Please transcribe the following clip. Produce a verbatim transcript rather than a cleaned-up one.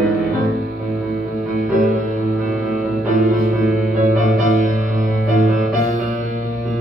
(no speech)